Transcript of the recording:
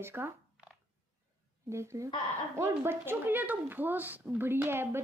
इसका देख लो। और बच्चों के लिए तो बहुत बढ़िया है।